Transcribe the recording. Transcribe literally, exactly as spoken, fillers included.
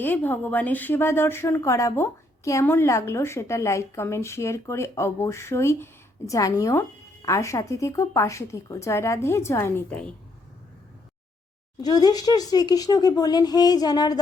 ভগবানের সেবা দর্শন করাবো। কেমন লাগলো সেটা like, comment, share করে অবশ্যই জানিও। আর সাথে থেকো, পাশে থেকো। জয় রাধে, জয় নিতাই। যুধিষ্ঠির শ্রীকৃষ্ণকে বললেন, হে জনার্দন।